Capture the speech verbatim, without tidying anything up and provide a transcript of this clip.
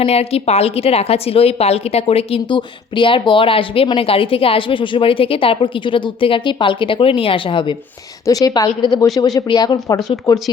এখানে আর কি পালকিটা রাখা ছিল, এই পালকিটা করে কিন্তু প্রিয়ার বর আসবে, মানে গাড়ি থেকে আসবে শ্বশুরবাড়ি থেকে, তারপর কিছুটা দূর থেকে আর কি পালকিটা করে নিয়ে আসা হবে। তো সেই পালকিটাতে বসে বসে প্রিয়া এখন ফটোশ্যুট করছি।